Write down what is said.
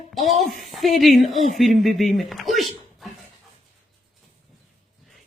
Aferin, aferin bebeğime. Koş.